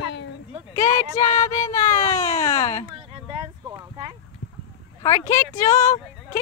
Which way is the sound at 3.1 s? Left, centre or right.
Centre.